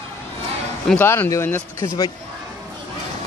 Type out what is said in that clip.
I'm glad I'm doing this because if I...